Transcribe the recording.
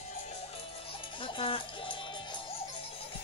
Kakak.